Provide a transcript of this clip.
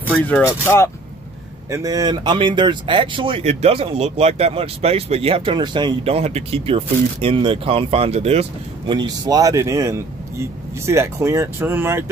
Freezer up top. And then, I mean, there's actually, it doesn't look like that much space, but you have to understand you don't have to keep your food in the confines of this. When you slide it in, you see that clearance room right